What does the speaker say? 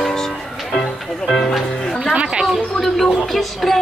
Ga maar kijken. Voor de bloempjes.